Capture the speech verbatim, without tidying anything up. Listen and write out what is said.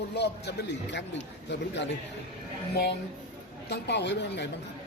รอบแชมเปี้ยนลีกครั้งหนึ่งในฤดูกาลนี้ มอง ตั้งเป้าไว้ว่าไงบ้างครับ